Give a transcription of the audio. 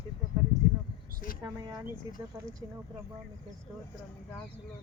సిద్ధపరిచిన ఈ సమయాన్ని సిద్ధపరిచిన ప్రభా, మీకు స్తోత్రం. మీ దాసులు.